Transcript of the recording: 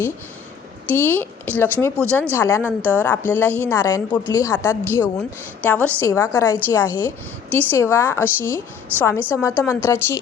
ती लक्ष्मीपूजन झाल्यानंतर आपल्याला ही नारायण पोटली हातात घेऊन त्यावर सेवा करायची आहे. ती सेवा अशी, स्वामी समर्थ मंत्राची.